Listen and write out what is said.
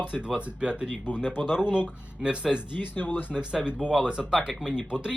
Цей 25-й рік був не подарунок, не все здійснювалось, не все відбувалося так, як мені потрібно.